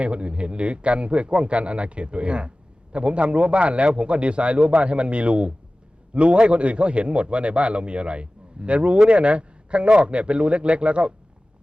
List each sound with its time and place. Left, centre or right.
0.0 s a man's voice: right